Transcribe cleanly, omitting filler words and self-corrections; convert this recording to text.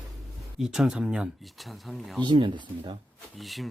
2003년. 2003년. 20년 됐습니다. 20.